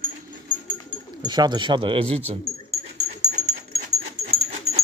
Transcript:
Շատ է, շատ է, էս զիծն։